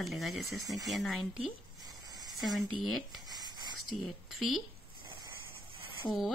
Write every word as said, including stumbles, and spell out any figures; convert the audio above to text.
लेगा। जैसे इसने किया ninety, seventy eight, sixty eight, three, four.